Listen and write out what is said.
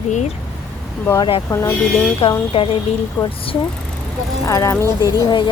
ভিড়। বর এখনও বিলিং কাউন্টারে বিল করছে, আর আমি দেরি হয়ে।